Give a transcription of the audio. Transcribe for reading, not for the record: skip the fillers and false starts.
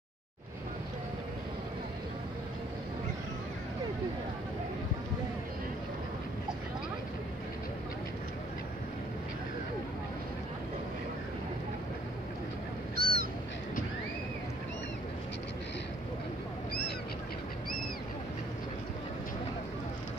(no speech)